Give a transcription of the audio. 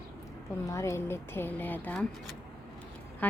Bunlar 50 TL'den.